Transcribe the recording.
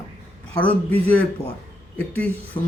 ভারত বিজয়ের পর একটি।